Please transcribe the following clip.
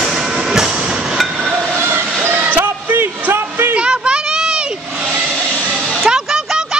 Top feet, top feet. Go, buddy! Go, go, go, go!